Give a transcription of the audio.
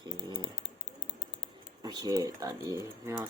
โอเค ตอนนี้เมื่อ